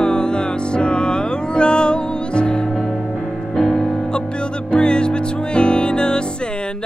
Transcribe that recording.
All our sorrows. I'll build a bridge between us and